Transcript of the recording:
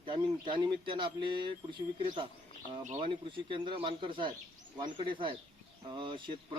त्यानिमित्तानं आपले कृषी विक्रेता भवानी कृषी केंद्र मानकर साहेब, वानखडे साहेब, शेत.